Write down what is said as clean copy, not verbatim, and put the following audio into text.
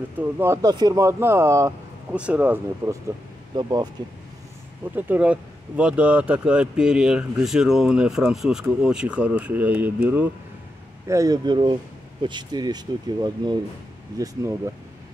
Ну, одна фирма одна, а вкусы разные просто, добавки. Вот эта вода такая, Перьер, газированная, французская, очень хорошая, я ее беру. Я ее беру по 4 штуки в одну, здесь много.